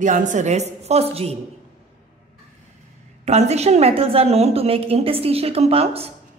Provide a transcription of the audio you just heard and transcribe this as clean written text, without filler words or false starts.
The answer is phosgene. Transition metals are known to make interstitial compounds.